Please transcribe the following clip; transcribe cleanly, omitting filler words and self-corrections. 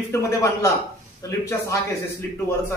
लिफ्टमध्ये बांधला तर लिफ्टच्या 6 केसेस, लिफ्ट वरचा.